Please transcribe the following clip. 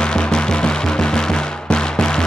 (no speech)